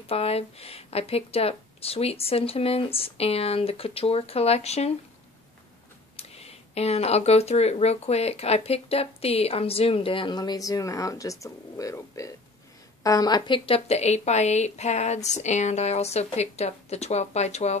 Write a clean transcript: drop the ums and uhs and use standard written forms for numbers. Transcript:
I picked up Sweet Scentiments and the Couture Collection. And I'll go through it real quick. I picked up the, I'm zoomed in, let me zoom out just a little bit. I picked up the 8x8 pads, and I also picked up the 12x12.